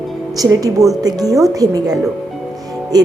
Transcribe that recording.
ছেলেটি বলতে গিয়েও থেমে গেল।